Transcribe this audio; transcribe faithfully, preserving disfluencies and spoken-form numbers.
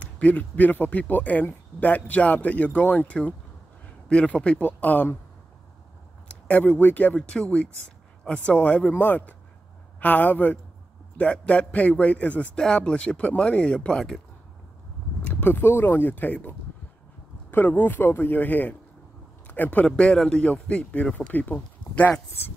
Beautiful, beautiful people, and that job that you're going to, beautiful people, um, every week, every two weeks or so, every month, however that, that pay rate is established, it put money in your pocket, put food on your table, put a roof over your head, and put a bed under your feet, beautiful people. That's